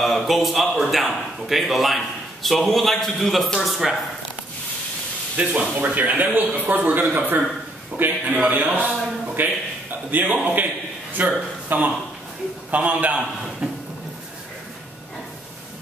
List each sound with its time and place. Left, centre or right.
0.0 s a man's voice: centre
5.4 s a man's voice: right